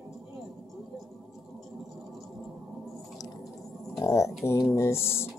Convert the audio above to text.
That game is.